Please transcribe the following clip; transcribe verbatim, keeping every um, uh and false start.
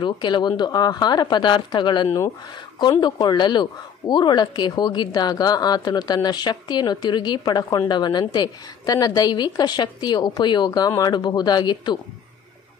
ಕೆಲವೊಂದು ಆಹಾರ ಪದಾರ್ಥಗಳನ್ನು ಕೊಂಡುಕೊಳ್ಳಲು ಊರೊಳಕ್ಕೆ ಹೋಗಿದ್ದಾಗ ಆತನು ತನ್ನ ಶಕ್ತಿಯನ್ನು ತಿರುಗಿ ಪಡಕೊಂಡವನಂತೆ ತನ್ನ ದೈವಿಕ ಶಕ್ತಿಯ ಉಪಯೋಗ ಮಾಡಬಹುದಾಗಿತ್ತು.